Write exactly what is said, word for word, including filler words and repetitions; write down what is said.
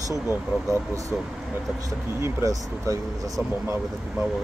Obsługą, prawda, po prostu jakiś taki imprez tutaj za sobą mały, taki mały.